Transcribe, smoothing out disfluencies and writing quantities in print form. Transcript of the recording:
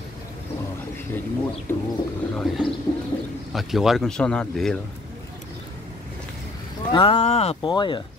Ó, cheio de motor, cara, olha. Aqui é o ar-condicionado dele, ó. Ah, apoia.